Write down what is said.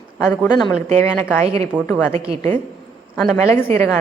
அது கூட நம்மளுக்கு தேவையான காய்கறி போட்டு வதக்கிட்டு அந்த மிளகு சீரகம்.